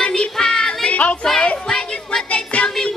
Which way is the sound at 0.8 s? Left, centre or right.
Left.